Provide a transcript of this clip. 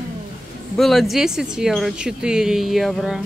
Было 10 евро, 4 евро.